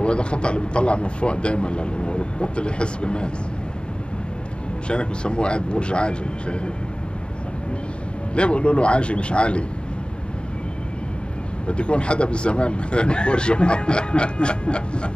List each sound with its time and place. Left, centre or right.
0.0 s speech: left
4.8 s speech: left
8.4 s speech: left
11.6 s speech: left